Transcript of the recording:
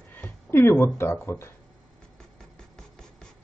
Или вот так вот.